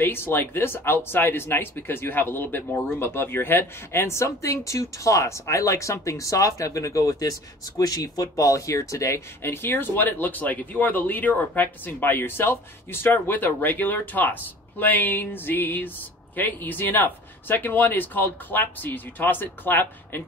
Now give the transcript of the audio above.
Base like this. Outside is nice because you have a little bit more room above your head, and something to toss. I like something soft. I'm going to go with this squishy football here today. And here's what it looks like. If you are the leader or practicing by yourself, you start with a regular toss. Plainsies. Okay, easy enough. Second one is called clapsies. You toss it, clap, and